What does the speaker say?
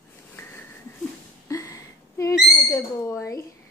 There's my good boy.